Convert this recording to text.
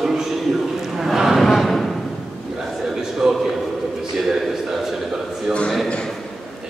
Signore. Grazie al Vescovo che ha voluto presiedere questa celebrazione.